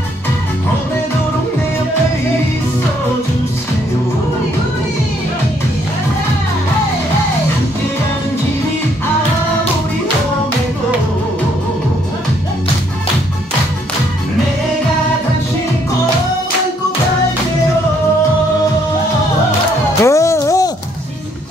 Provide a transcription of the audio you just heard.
오래도록 내 옆에 있어주세요. 함께 가는 길이 아무리 험해도 내가 당신 꼭 안고 갈게요.